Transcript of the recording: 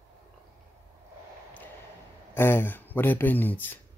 What happened is.